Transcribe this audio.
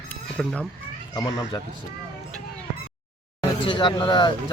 আপনার নাম? আমার নাম জাকির সিং। হচ্ছে যে আপনারা।